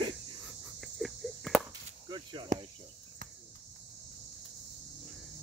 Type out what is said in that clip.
Good shot. Nice shot.